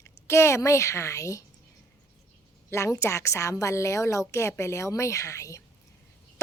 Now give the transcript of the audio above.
แก้ไม่หาย หลังจาก 3 วันแล้วเราแก้ไปแล้วไม่หาย